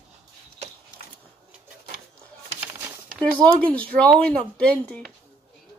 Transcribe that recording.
Here's Logan's drawing of Bendy.